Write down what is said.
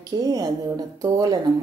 அதோட தோலை நம்ம.